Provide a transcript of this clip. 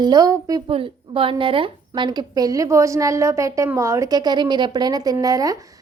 Hello people, బాగున్నారా? మనకి పెళ్లి భోజనాల్లో పెట్టే మామిడికాయ కర్రీ మీరు ఎప్పుడైనా తిన్నారా?